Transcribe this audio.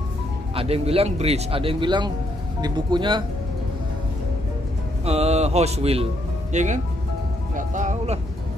Ada yang bilang bridge, ada yang bilang di bukunya house wheel, ya kan? Nggak tahu lah.